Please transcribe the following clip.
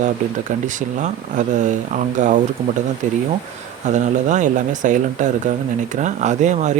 அப்படின்ற கண்டிஷன்லாம் அதை அங்கே அவருக்கு மட்டும்தான் தெரியும். அதனால தான் எல்லாமே சைலண்ட்டாக இருக்காங்கன்னு நினைக்கிறேன். அதே மாதிரி.